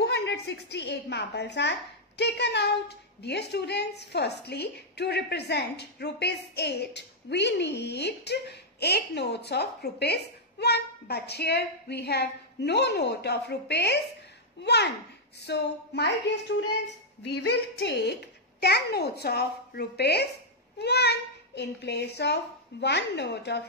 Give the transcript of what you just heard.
268 marbles are taken out. Dear students, firstly, to represent rupees 8, we need 8 notes of rupees 1. But here we have no note of rupees 1. So, my dear students, we will take 10 notes of rupees 1 in place of 1 note of